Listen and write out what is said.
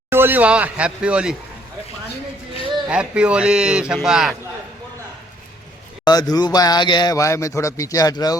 होली बाबा, happy Holi, happy Holi शंभा। ध्रुव भाई आ गया है भाई, मैं थोड़ा पीछे हट रहा हूँ।